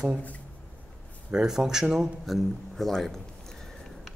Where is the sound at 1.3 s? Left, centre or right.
Centre.